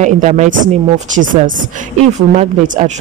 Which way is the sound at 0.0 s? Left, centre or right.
Right.